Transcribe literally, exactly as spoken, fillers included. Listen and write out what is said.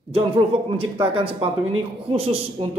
John Fluevog menciptakan sepatu ini khusus untuk